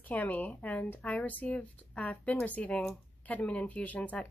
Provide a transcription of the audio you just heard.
Cami, and I've been receiving ketamine infusions at